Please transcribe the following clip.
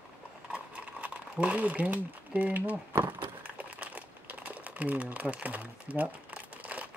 ポル限定の、お菓子なんですが。